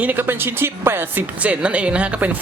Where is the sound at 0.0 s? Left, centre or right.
Right.